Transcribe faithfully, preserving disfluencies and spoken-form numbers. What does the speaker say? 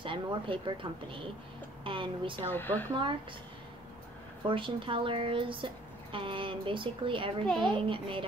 And More Paper Company, and we sell bookmarks, fortune tellers, and basically everything made.